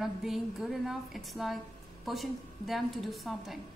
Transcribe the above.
Not being good enough, it's like pushing them to do something.